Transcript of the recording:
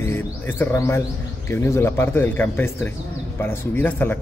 Este ramal que venimos de la parte del campestre para subir hasta la